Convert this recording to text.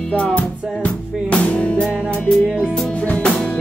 Thoughts and feelings and ideas to bring.